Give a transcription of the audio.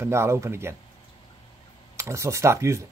and not open again. So stop using it.